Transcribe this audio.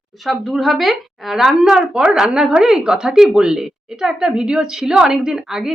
সব দূর হবে। রান্নার পর রান্নাঘরে এই কথাটি বললে। এটা একটা ভিডিও ছিল অনেকদিন আগে।